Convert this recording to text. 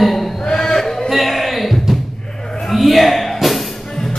Hey! Yeah!